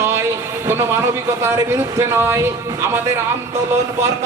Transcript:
নয়, কোনো মানবিকতার বিরুদ্ধে নয়। আমাদের আন্দোলন বর্ণ।